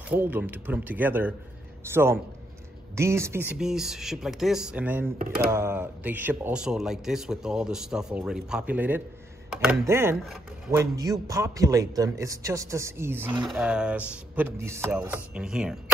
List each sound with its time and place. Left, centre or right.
0.1 s a man's voice: centre
5.2 s speech: right
5.5 s a man's voice: centre